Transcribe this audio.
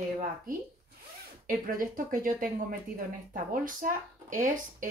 Va aquí. El proyecto que yo tengo metido en esta bolsa es